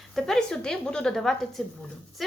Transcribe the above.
Тепер сюди буду додавати цибулю.